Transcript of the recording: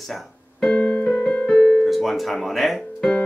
Out. There's one time on A.